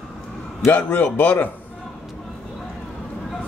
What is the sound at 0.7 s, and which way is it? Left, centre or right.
Speech, left.